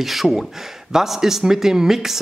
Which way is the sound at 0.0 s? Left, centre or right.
Centre.